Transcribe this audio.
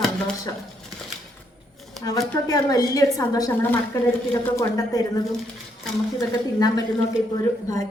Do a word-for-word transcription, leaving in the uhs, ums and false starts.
സന്തോഷം. അവർക്കൊക്കെ അത് വലിയൊരു സന്തോഷം. നമ്മുടെ മക്കളുടെ അടുത്ത് ഇതൊക്കെ കൊണ്ടുത്തരുന്നതും നമുക്കിതൊക്കെ തിന്നാൻ പറ്റുന്നതൊക്കെ ഇപ്പോൾ ഒരു ഭാഗ്യം.